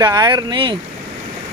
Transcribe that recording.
Ada air nih.